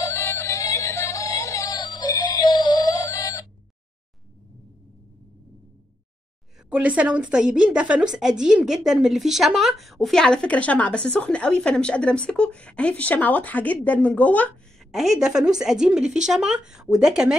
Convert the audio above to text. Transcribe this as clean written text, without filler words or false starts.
كل سنة وأنتم طيبين. ده فانوس قديم جدا من اللي فيه شمعة، وفيه على فكرة شمعة بس سخن قوي فأنا مش قادرة امسكه. اهي في الشمعة واضحة جدا من جوه اهي. ده فانوس قديم اللي فيه شمعة، وده كمان.